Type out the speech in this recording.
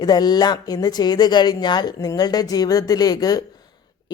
ഇതെല്ലാം ഇന്ന് ചെയ്തു കഴിഞ്ഞാൽ നിങ്ങളുടെ ജീവിതത്തിലേക്ക്.